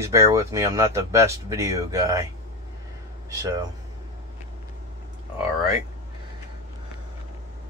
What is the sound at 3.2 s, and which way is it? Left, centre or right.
Speech, centre.